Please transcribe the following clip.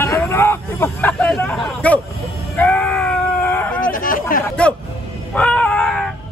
Go! Go!